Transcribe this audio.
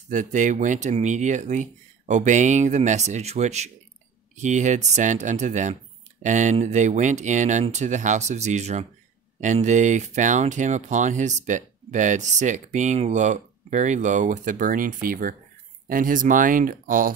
That they went immediately, obeying the message which he had sent unto them. And they went in unto the house of Zeezrom, and they found him upon his bed sick, being low, very low with a burning fever, and his mind